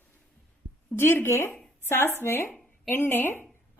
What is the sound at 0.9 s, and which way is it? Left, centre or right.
A woman's voice, left.